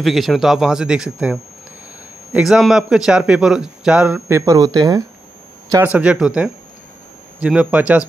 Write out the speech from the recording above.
Notification, तो आप वहाँ से देख सकते हैं। एग्ज़ाम में आपके चार पेपर होते हैं, चार सब्जेक्ट होते हैं, जिनमें 50।